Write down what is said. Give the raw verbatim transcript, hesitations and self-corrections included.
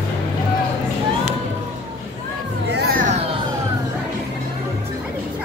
Yeah.